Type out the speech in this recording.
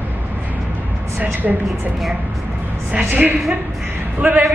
Such good beats in here. Such good. Literally.